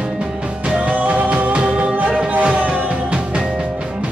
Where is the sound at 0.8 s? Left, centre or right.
Right.